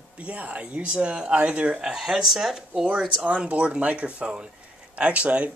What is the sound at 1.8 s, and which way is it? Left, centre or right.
Speech, centre.